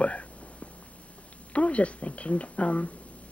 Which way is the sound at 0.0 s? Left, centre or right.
Left.